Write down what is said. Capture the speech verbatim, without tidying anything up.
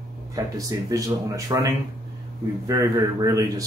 We have to stay vigilant when it's running. We very, very rarely just